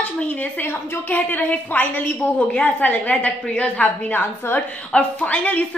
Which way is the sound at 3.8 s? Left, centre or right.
Left.